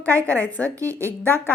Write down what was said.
काय करायचं की एकदा.